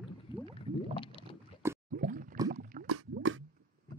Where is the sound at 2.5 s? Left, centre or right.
Right.